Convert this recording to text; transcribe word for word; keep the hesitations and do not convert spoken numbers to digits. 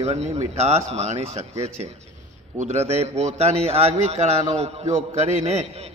જીવનની મીઠાશ માણી શકે છે. કુદરતે પોતાની આગવી કળાનો ઉપયોગ કરીને.